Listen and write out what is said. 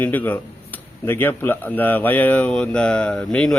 நின்றுக்கணும். இந்த கேப்பில் அந்த இந்த மெயின்.